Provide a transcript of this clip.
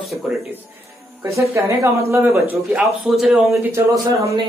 Securities. कैसे कहने का मतलब है बच्चों कि आप सोच रहे होंगे कि चलो सर हमने